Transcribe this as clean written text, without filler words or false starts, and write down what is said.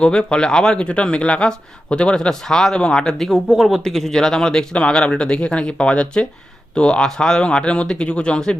এগোবে, ফলে আবার কিছুটা মেঘলা আকাশ হতে পারে। সেটা 7 এবং 8-এর দিকে উপকূলবর্তী কিছু জেলাতে আমরা দেখছিলাম আগের আপডেটটা দেখি এখানে কি পাওয়া যাচ্ছে। তো 7 এবং 8-এর মধ্যে কিছু কিছু অংশে।